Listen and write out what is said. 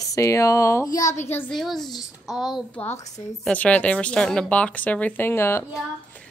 Sale. Yeah, because it was just all boxes. That's right. They were starting to box everything up. Yeah.